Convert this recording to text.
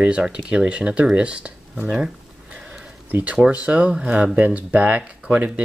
There is articulation at the wrist on there. The torso bends back quite a bit.